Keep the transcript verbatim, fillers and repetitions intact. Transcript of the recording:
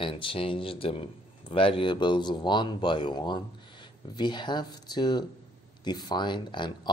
and change the variables one by one, we have to define an